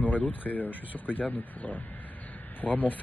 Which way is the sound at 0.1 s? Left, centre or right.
Left.